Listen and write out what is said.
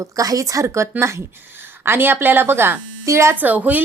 काहीच हरकत नाही. आणि आपल्याला बघा तिळाचं होईल.